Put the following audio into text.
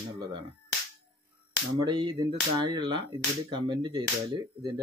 എന്നുള്ളതാണ്. നമ്മുടെ ഈ ഇതിന്റെ താഴെയുള്ള ഇതിൽ കമൻറ്റ് ചെയ്താൽ ഇതിന്റെ.